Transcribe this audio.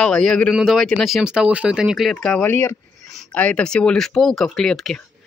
Я говорю, ну давайте начнем с того, что это не клетка, а вольер, а это всего лишь полка в клетке.